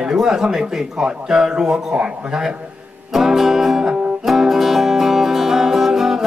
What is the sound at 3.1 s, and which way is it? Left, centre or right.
Music, centre.